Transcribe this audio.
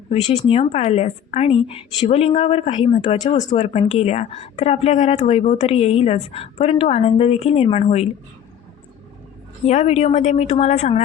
विशेष नियम पाळल्यास आणि शिवलिंगावर काही महत्त्वाच्या वस्तू अर्पण केल्या तर आपल्या घरात वैभव तर येईलच, परंतु आनंद देखील निर्माण होईल. या व्हिडिओमध्ये मी तुम्हाला सांगणार.